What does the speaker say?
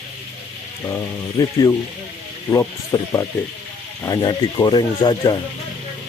Review lobster batik hanya digoreng saja.